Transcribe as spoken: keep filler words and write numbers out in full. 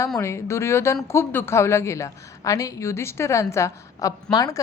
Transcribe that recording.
दुर्योधन खूप दुखावला गेला आणि युधिष्ठिराचा अपमान.